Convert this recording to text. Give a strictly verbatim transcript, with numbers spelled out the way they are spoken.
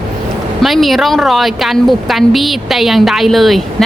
ไม่มีร่องรอยการบุบการบี้แต่อย่างใดเลยนะ